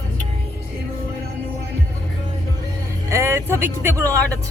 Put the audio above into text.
Tabii ki de buralarda.